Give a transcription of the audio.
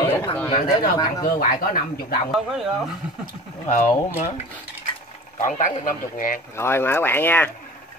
Bạn thấy đâu cần cưa hoài có 50 đồng. Không có gì đâu. Ổ mà. Còn tấn được 50 ngàn. Rồi mời các bạn nha.